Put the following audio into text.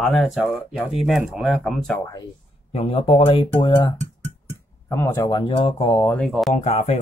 咧就有啲咩唔同咧？咁就係用咗玻璃杯啦。咁我就揾咗個呢個裝咖啡。